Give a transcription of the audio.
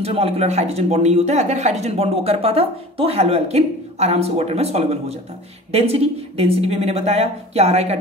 Intermolecular hydrogen bond नहीं होता है। अगर हाइड्रोजन बॉन्ड वो कर पाता तो हैलो एल्केन आराम से वाटर में सॉल्युबल हो जाता। डेंसिटी में मैंने बताया कि आरआई का।